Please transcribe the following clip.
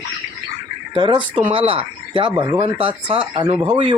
तरच तुम्हाला त्या भगवंताचा अनुभव येऊ.